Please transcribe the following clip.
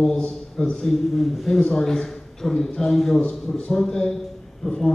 Roles, singing the famous arias from the Italian Girls Sorte, performed.